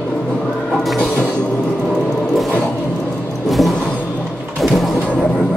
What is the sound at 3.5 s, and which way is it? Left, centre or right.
Music, centre.